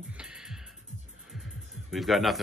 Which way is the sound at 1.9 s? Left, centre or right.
Centre.